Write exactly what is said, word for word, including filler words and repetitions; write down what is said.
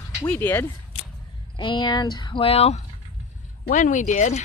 We did. And, well, when we did,